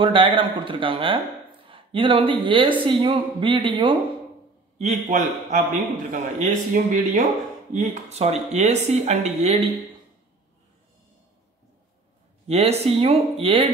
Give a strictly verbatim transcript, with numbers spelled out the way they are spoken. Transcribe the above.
ஒரு டயக்ராம் கொடுத்துருக்காங்க. இதில் வந்து ஏசியும் பிடியும் ஈக்குவல் அப்படின்னு கொடுத்துருக்காங்க. ஏசியும் பிடியும் E sorry A C and A D, ஏசியும்.